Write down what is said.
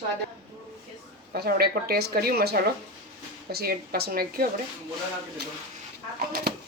પાછો આપણે એક ટેસ્ટ કર્યું મસાલો, પછી એ પાછું નાખ્યું આપણે.